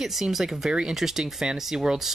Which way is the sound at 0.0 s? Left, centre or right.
Centre.